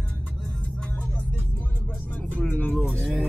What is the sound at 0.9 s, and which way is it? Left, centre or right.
Vehicle, left.